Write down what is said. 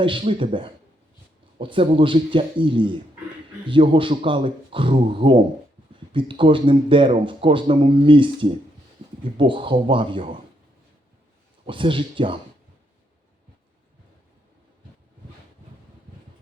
Знайшли тебе. Оце було життя Ілії. Його шукали кругом, під кожним деревом, в кожному місті. І Бог ховав його. Оце життя.